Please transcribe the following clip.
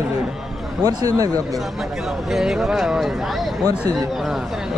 वर्षाच नाही का आपल्या? वर्षाची.